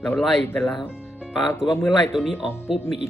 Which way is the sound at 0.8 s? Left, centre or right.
Centre.